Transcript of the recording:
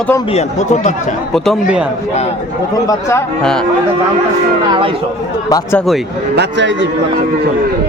প্রথম বিয়ান, প্রথম বাচ্চা। প্রথম বিয়ান। হ্যাঁ, প্রথম বাচ্চা। হ্যাঁ। এটা দাম চাচ্ছে ওরা 250। বাচ্চা কই? বাচ্চা এই যে বাচ্চা পিছনে।